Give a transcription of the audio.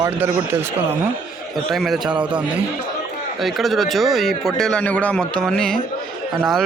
వాటి ధర కూడా తెలుసుకుందాము. సో టైం అయితే చాలా అవుతుంది. ఇక్కడ చూడొచ్చు, ఈ పొట్టేలు అన్నీ కూడా మొత్తం అన్ని.